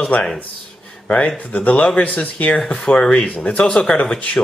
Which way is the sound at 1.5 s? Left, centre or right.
Left.